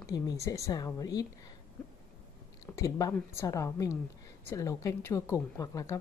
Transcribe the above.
Thì mình sẽ xào một ít thịt băm, sau đó mình sẽ nấu canh chua cùng, hoặc là các.